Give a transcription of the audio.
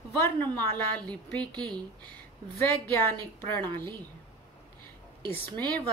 वर्णमाला लिपि की वैज्ञानिक प्रणाली है। इसमें।